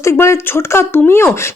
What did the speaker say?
বলে, ছোটকা তুমিও?